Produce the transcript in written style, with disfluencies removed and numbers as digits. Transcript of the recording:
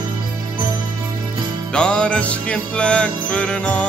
Daar is geen plek vir 'n